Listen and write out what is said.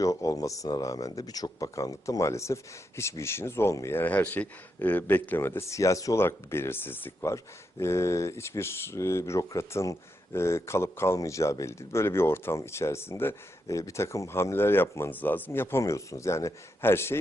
Olmasına rağmen de birçok bakanlıkta maalesef hiçbir işiniz olmuyor. Yani her şey beklemede. Siyasi olarak bir belirsizlik var. Hiçbir bürokratın kalıp kalmayacağı belli değil. Böyle bir ortam içerisinde bir takım hamleler yapmanız lazım. Yapamıyorsunuz. Yani her şey